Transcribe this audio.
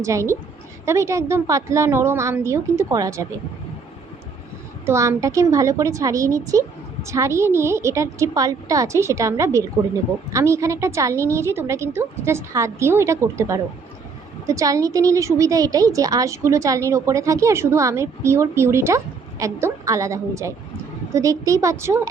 যায়নি, তবে এটা একদম পাতলা নরম আম দিয়েও কিন্তু করা যাবে। তো আমটাকে আমি ভালো করে ছাড়িয়ে নিচ্ছি। ছাড়িয়ে নিয়ে এটার যে পাল্পটা আছে সেটা আমরা বের করে নেব। আমি এখানে একটা চালনি নিয়েছি, তোমরা কিন্তু জাস্ট হাত দিয়েও এটা করতে পারো। তো চালনিতে নিলে সুবিধা এটাই যে আঁশগুলো চালনির ওপরে থাকে আর শুধু আমের পিওর পিউরিটা একদম আলাদা হয়ে যায়। তো দেখতেই পাচ্ছ।